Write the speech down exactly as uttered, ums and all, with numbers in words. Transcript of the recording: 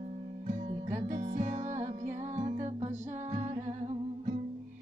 И когда тело объято пожаром.